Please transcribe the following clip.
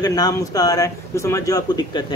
अगर नाम उसका आ रहा है तो समझ जाओ आपको दिक्कत है।